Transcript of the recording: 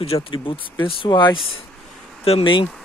De atributos pessoais também.